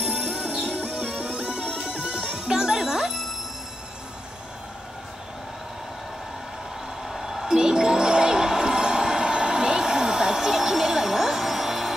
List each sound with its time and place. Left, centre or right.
0.0 s music: right
7.1 s a sound: centre
7.5 s music: centre